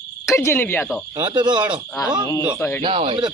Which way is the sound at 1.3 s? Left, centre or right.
Right.